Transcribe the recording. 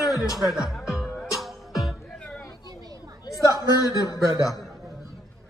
Rhythm, brother. Stop me rhythm, brother.